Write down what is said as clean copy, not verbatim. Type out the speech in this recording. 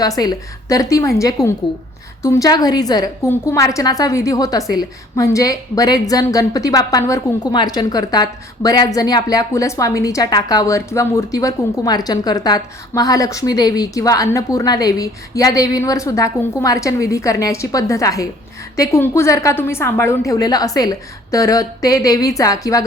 असेल तर ती म्हणजे कुंकू. तुमच्या घरी जर कुंकुमार्चनाचा विधी होत असेल, म्हणजे बरेच जण गणपती बाप्पांवर कुंकुमार्चन करतात, बऱ्याच जणी आपल्या कुलस्वामिनीच्या टाकावर किंवा मूर्तीवर कुंकुमार्चन करतात, महालक्ष्मी देवी किंवा अन्नपूर्णा देवी या देवींवर सुद्धा कुंकुमार्चन विधी करण्याची पद्धत आहे. ते कुंकू जर का तुम्ही सांभाळून ठेवलेलं असेल तर ते देवीचा किंवा